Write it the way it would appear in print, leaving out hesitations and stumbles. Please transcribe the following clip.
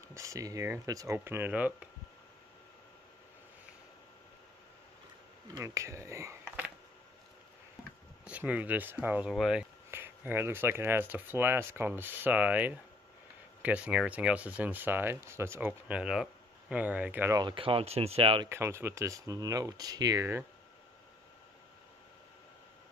Let's see here. Let's open it up. Okay. Let's move this out of the way. Alright, looks like it has the flask on the side. I'm guessing everything else is inside, so let's open it up. Alright, got all the contents out. It comes with this note here.